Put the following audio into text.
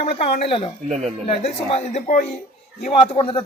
നമ്മൾ കാണില്ലല്ലോ. ഇല്ല. ഇതിപ്പോ ഈ ഭാഗത്ത് കൊണ്ടിട്ട്.